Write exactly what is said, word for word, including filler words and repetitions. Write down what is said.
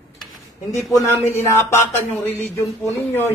Hindi po namin inaapakan yung religion po ninyo.